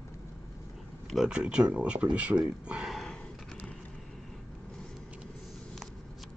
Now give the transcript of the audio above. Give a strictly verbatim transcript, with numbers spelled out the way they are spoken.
That Trea Turner was pretty sweet.